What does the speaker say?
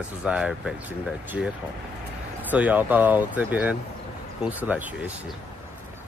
是在北京的街头，受邀到这边公司来学习。